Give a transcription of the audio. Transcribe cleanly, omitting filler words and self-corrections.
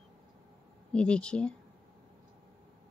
ये देखिए।